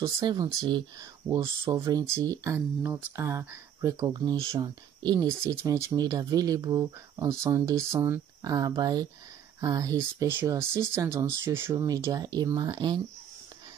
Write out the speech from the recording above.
To 70 was sovereignty and not a recognition. In a statement made available on Sunday Sun by his special assistant on social media, Emma N.